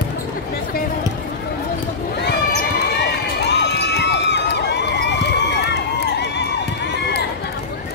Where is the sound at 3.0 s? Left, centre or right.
Left.